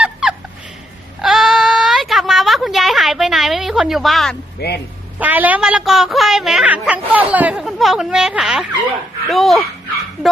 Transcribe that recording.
เอ้ยกลับมาว่าคุณยายหายไปไหนไม่มีคนอยู่บ้าน เบน ตายแล้วมะละกอค่อยแม่หักทั้งต้นเลยค่ะคุณพ่อคุณแม่ค่ะ ดู